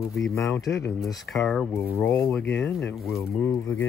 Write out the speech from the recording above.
Will be mounted and this car will roll again. It will move again.